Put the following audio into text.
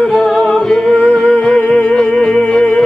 Love you.